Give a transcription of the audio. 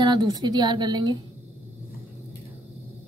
दूसरी तैयार कर लेंगे।